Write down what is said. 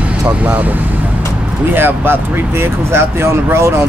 Talk louder. We have about 3 vehicles out there on the road on